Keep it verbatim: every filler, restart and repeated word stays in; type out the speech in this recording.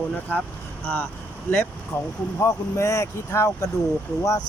นะครับอ่าเล็บของคุณพ่อคุณแม่ขี้เถ้ากระดูกหรือว่า